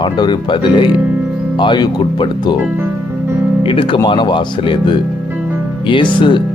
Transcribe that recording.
ஆண்டவரின் பதிலை ஆய்வுக்குட்படுத்துவோம். இடுக்கமான வாசல் எது? இயேசு